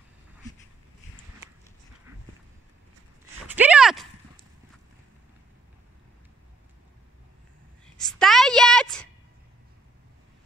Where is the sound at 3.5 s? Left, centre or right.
Centre.